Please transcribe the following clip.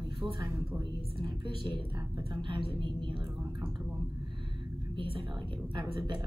Full-time employees, and I appreciated that, but sometimes it made me a little uncomfortable because I felt like I was a bit